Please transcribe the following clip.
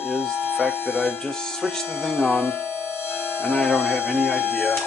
Is the fact that I've just switched the thing on and I don't have any idea.